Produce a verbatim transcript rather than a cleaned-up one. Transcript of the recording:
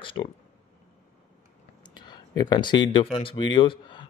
Tool. You can see different videos.